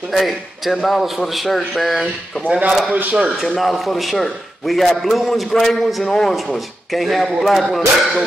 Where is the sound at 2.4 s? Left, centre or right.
Right.